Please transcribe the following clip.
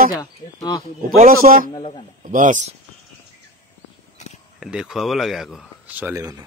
ওপৰলৈ চোৱা, বাছ। দেখুৱাব লাগে আকৌ ছোৱালী মানুহ।